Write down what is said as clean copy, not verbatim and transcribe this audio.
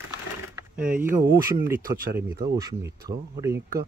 예, 이거 50리터 짜리입니다. 50리터. 그러니까.